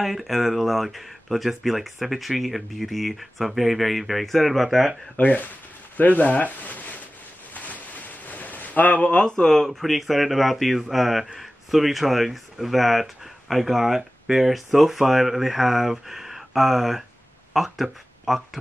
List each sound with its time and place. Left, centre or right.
0.0 s speech: centre
5.1 s speech: left
7.5 s a sound: left
9.2 s speech: centre
9.7 s speech: centre